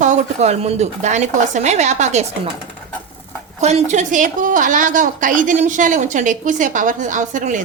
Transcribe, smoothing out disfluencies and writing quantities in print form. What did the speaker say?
పోగొట్టుకోవాలి ముందు, దానికోసమే వేపాకు వేసుకున్నాం. కొంచెం సేపు అలాగా ఒక 5 నిమిషాలే ఉంచండి, ఎక్కువసేపు అవసరం లేదు.